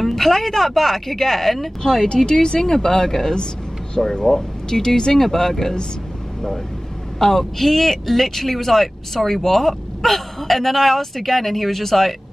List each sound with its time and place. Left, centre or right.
0.0 s speech: centre
1.8 s speech: left
5.2 s speech: centre
7.2 s speech: centre